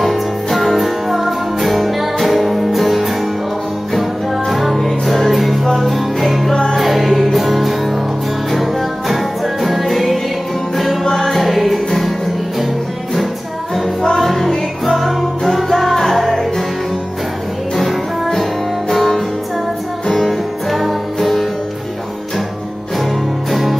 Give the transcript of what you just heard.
จะฟังความข้างใน บอกว่ารัก ให้เธอได้ฟังใกล้ บอกว่ารักเธอ ได้ยินหรือไม่ จะยังไม่เข้าใจ ฟังอีกครั้งก็ได้ ได้ยินไหมว่ารักเธอทั้งใจ ดีครับ